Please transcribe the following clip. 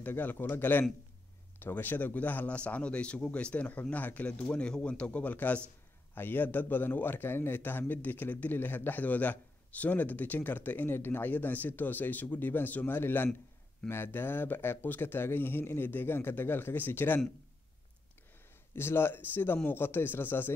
Dagaalka ula galeen. Toogashada gudaha Laascanood ay isugu geysteen xubnaha kala duwan ee huwanta gobolkaas ayaa dad badan u arkaan inay tahay midii kala dili lahayd dhexdooda, soona dadejin karta inay dhinacyadan si toosa isugu dhiibaan Somaliland, maadaama ay quus ka taagan yihiin inay deegaanka dagaal kaga sii jiraan. Isla sida muuqata israsaasay.